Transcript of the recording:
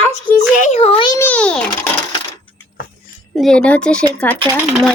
আজ কিছুই হয়নি। যে এটা হচ্ছে সেই কাঁচা।